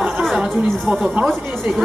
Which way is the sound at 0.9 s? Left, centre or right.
Centre.